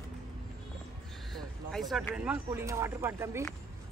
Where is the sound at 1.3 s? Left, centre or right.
Centre.